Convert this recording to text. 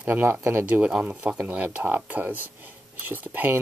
And I'm not going to do it on the fucking laptop because it's just a pain.